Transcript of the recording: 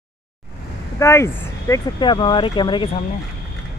Guys देख सकते हैं आप हमारे कैमरे के सामने।